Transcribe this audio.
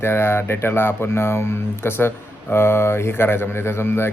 त्या डेटाला आपण कसं हे करायचं, म्हणजे त्या समजा.